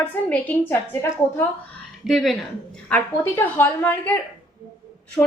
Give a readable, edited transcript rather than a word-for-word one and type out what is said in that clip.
Making charge, যেটা কোথাও দেবে না। আর প্রতিটা হলমার্কের।